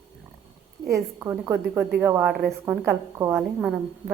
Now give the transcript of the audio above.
వేసుకొని కొద్ది కొద్దిగా వాటర్ వేసుకొని కలుపుకోవాలి. మనం.